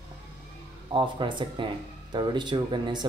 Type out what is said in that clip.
Of कर सकते हैं। तो वीडियो शुरू करने से